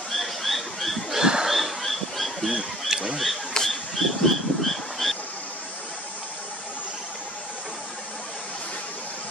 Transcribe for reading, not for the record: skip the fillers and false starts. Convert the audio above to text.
อร่อย